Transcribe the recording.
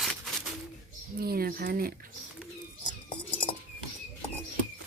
นี่นะคะเนี่ย